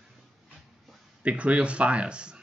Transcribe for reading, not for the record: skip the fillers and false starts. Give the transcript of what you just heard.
They create fires.